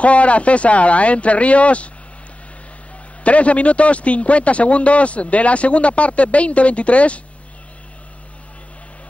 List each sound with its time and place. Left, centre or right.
0.0 s speech: left
3.3 s speech: left